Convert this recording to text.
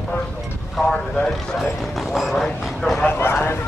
Personal car today, so they want to race, you come right behind.